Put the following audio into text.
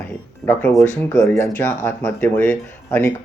आहे. डॉक्टर वळसंगकर यांच्या आत्महत्येमुळे अनेक